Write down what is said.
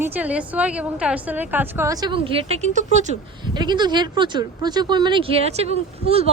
নিচে less work এবং টার্সেলের কাজ করা আছে এবং ঘেরটা কিন্তু প্রচুর, এটা কিন্তু ঘের প্রচুর প্রচুর পরিমাণে ঘের আছে এবং ফুল।